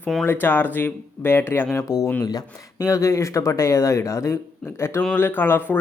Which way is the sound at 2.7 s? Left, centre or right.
Left.